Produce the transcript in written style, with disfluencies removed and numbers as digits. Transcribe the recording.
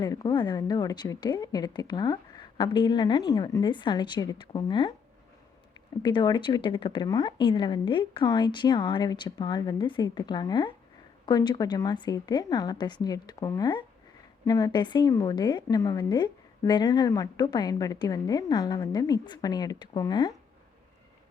இருக்கோ அதை வந்து உடச்சி விட்டு எடுத்துக்கலாம். அப்படி இல்லைன்னா நீங்கள் வந்து சலிச்சு எடுத்துக்கோங்க. இப்போ இதை உடச்சி விட்டதுக்கப்புறமா இதில் வந்து காய்ச்சி ஆற வச்ச பால் வந்து சேர்த்துக்கலாங்க. கொஞ்சம் கொஞ்சமாக சேர்த்து நல்லா பிசைஞ்சு எடுத்துக்கோங்க. நம்ம பிசையும் போது நம்ம வந்து விரல்கள் மட்டும் பயன்படுத்தி வந்து நல்லா வந்து மிக்ஸ் பண்ணி எடுத்துக்கோங்க.